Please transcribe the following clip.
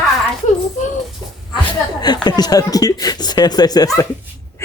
কি শেষ।